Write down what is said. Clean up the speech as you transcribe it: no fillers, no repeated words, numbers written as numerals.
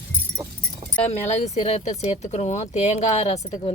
மிளகு சீரகத்தை சேர்த்துக்கிருவோம். தேங்காய் ரசத்துக்கு.